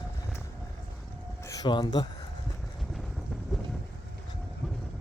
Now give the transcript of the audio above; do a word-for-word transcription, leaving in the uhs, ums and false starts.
Şu anda.